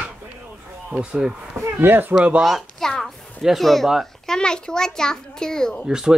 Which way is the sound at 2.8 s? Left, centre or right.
Centre.